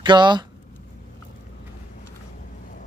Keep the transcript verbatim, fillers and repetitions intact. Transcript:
K.